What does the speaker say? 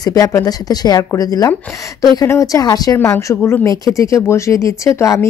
আপনাদের সাথে শেয়ার করে দিলাম। তো এখানে হচ্ছে হাঁসের মাংসগুলো মেখে টেখে বসিয়ে দিচ্ছে। তো আমি